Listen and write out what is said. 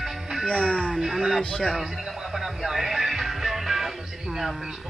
Yan, ano na siya, oh.